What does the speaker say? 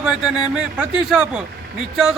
అయితేనేమి ప్రతి షాపు నిత్యావసర.